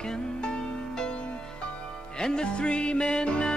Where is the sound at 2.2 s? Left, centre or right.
Left.